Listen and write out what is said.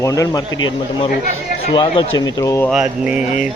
Gondal market યાર્ડમાં તમારું સ્વાગત છે મિત્રો. આજની